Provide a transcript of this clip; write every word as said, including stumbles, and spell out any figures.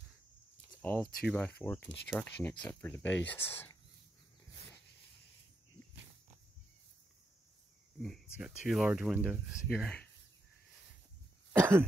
It's all two by four construction except for the base. It's got two large windows here.